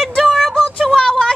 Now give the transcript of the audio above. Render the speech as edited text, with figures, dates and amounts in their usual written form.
Adorable Chihuahua.